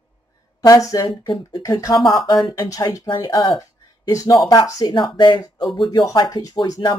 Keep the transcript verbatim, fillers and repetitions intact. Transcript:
person can, can come up and, and change planet Earth. It's not about sitting up there with your high-pitched voice. No.